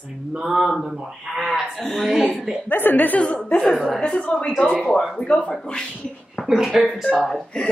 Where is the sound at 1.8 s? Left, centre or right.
Centre.